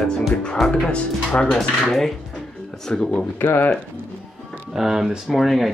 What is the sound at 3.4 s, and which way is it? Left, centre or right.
Speech, left.